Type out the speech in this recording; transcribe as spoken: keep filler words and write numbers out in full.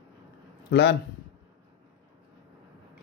Lên.